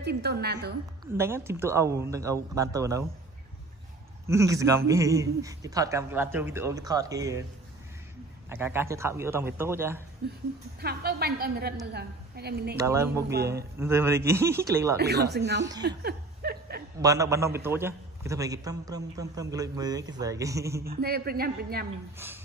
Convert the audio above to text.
ជីមតូនណាទៅ ហ្នឹងទីមតូឪនឹងឪបានទៅនៅគេសងំគេថតកម្មគេបានចូលវីដេអូគេថតគេអាការចេះថតវីដេអូតាំងពីតូច ថតទៅបាញ់ឲ្យមរិតមើលខាងហើយមីនេះ ដល់ហើយមុខវាទៅមកគេក្លេកឡកក្លេកឡក សងំ បើនៅពីតូចគេធ្វើគេព្រមព្រមព្រមព្រមគេលួចមើលគេស្រែកគេ នេះព្រញ៉ាំព្រញ៉ាំ។